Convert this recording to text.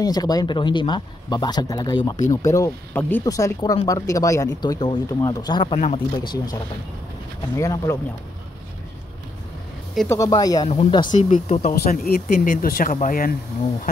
Yan siya, kabayan, pero hindi mababasag talaga yung mapino. Pero pag dito sa likurang parte, kabayan, ito mga to. Sa harapan lang matibay kasi yung sa harapan. Ano yan ang paloob niya. Ito, kabayan, Honda Civic 2018 din to siya, kabayan. Oh,